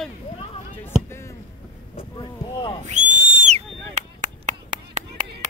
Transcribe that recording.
Chase it down.